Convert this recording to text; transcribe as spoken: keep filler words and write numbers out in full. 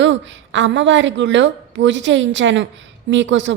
అమ్మవారి గుళ్ళో పూజ చేయించాను. మీకోసం.